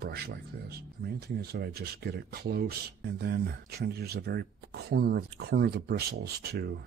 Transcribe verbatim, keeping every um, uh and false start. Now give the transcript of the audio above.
Brush like this. The main thing is that I just get it close and then trying to use the very corner of the corner of the bristles to